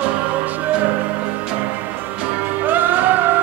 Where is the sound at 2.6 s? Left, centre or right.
Right.